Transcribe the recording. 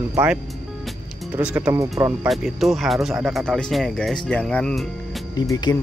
Pipe, terus ketemu front pipe itu harus ada katalisnya ya guys, jangan dibikin